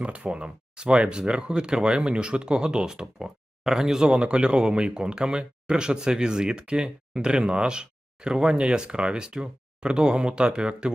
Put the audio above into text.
Смартфоном. Свайп зверху відкриває меню швидкого доступу. Організовано кольоровими іконками. Перше — це візитки, дренаж, керування яскравістю. При довгому тапі активується.